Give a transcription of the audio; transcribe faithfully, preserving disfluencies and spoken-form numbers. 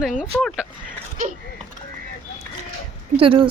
Photo. ഇതൊരു.